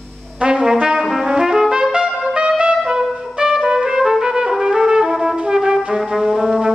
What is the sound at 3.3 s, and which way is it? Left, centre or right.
Trumpet, centre.